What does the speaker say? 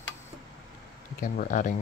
Again, we're adding